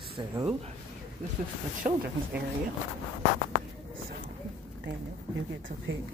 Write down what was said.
So this is the children's area. So Daniel, you get to pick.